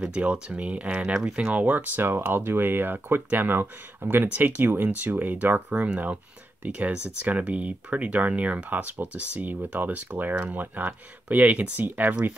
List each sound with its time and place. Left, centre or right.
0.1 s speech: centre